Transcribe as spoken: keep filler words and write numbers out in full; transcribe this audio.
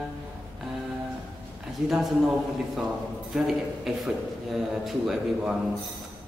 Uh, you doesn't know really very effort uh, to everyone.